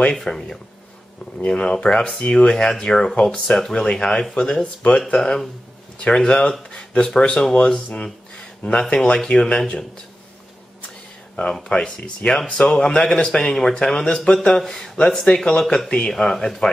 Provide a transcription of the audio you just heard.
From you. You know, perhaps you had your hopes set really high for this, but turns out this person was nothing like you imagined. Pisces. Yeah, so I'm not going to spend any more time on this, but let's take a look at the advice.